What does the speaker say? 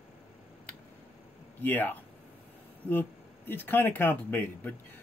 Yeah. Look, it's kind of complicated, but